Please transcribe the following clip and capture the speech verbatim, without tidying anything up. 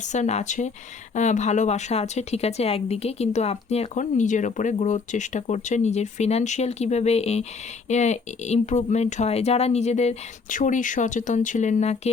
আছে, ভালোবাসা আছে, ঠিক আছে একদিকে, কিন্তু আপনি এখন নিজের ওপরে গ্রোথ চেষ্টা করছেন, নিজের ফিনান্সিয়াল কীভাবে ইমপ্রুভমেন্ট হয়। যারা নিজেদের শরীর সচেতন ছিলেন না।